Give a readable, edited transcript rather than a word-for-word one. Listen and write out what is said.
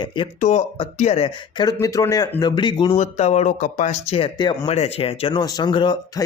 એક તો અત્યારે ખેડૂત મિત્રોને નબળી ગુણવત્તાવાળો કપાસ છે તે મળે છે, જેનો સંગ્રહ થઈ.